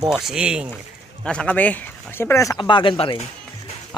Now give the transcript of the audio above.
Bossing. Nasaan kami? Siyempre nasa Cabagan pa rin.